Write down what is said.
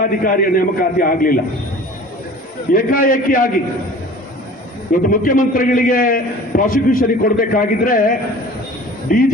ಅಧಿಕಾರಿಯ ನೇಮಕಾತಿ ಆಗಲಿಲ್ಲ. ಏಕಾಏಕಿಯಾಗಿ ಇವತ್ತು ಮುಖ್ಯಮಂತ್ರಿಗಳಿಗೆ ಪ್ರಾಸಿಕ್ಯೂಷನ್ ಕೊಡಬೇಕಾಗಿದ್ರೆ.